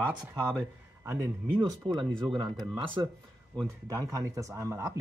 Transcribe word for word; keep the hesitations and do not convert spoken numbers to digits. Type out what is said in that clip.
Schwarze Kabel an den Minuspol, an die sogenannte Masse, und dann kann ich das einmal ablegen.